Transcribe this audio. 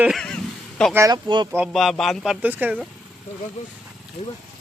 टोकायला बांध पाडतोस काय? बस बस.